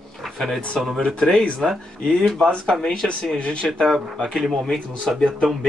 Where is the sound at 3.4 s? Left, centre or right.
Left.